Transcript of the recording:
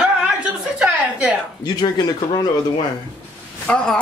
All right, Jim, sit your ass down. You drinking the Corona or the wine? Uh-uh.